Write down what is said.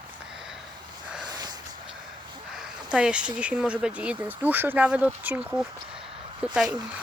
Tutaj jeszcze dzisiaj może będzie jeden z dłuższych nawet odcinków. Tutaj.